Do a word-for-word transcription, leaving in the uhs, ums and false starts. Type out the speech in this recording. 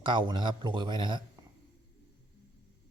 เก่านะครับโรยไว้นะฮะ